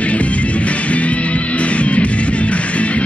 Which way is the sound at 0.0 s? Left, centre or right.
Left.